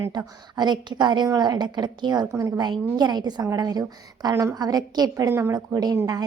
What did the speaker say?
കേട്ടോ. അവരൊക്കെ കാര്യങ്ങൾ ഇടയ്ക്കിടയ്ക്ക് ഓർക്കുമ്പോൾ എനിക്ക് ഭയങ്കരമായിട്ട് സങ്കടം വരും. കാരണം അവരൊക്കെ എപ്പോഴും നമ്മളെ കൂടെ ഉണ്ടായ.